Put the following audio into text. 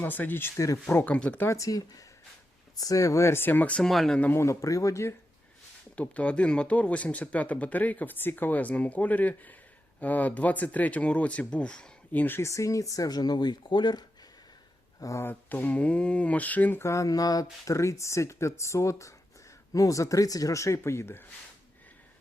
У нас ID4 Pro комплектації. Це версія максимальна на моноприводі. Тобто один мотор, 85-та батарейка в цікавезному кольорі. У 23-му році був інший синій, це вже новий колір. Тому машинка на 30 500, ну, за 30 грошей поїде.